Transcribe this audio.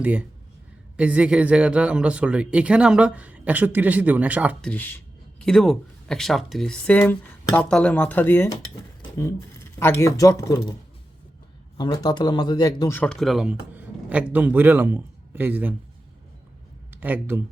দিয়ে এই যে এই জায়গাটা আমরা সোল্ডার, এখানে আমরা 183 দেবো না, 138। কী দেবো? 138। সেম তাতালে মাথা দিয়ে আগে জট করব আমরা, তাতালে মাথা দিয়ে একদম শর্ট করে এলাম, একদম বইরালাম। এই যে দেন একদম।